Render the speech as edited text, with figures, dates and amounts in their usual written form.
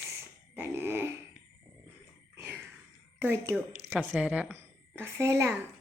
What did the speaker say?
എന്താണ്? തോറ്റു. കസേര. കസേല.